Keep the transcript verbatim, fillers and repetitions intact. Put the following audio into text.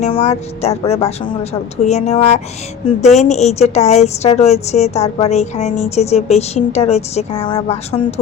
নেওয়ার, তারপরে বাসনগুলো সব ধুয়ে নেওয়ার। দেন এই যে টাইলসটা রয়েছে, তারপরে এখানে নিচে যে বেসিনটা রয়েছে যেখানে আমরা বাসন।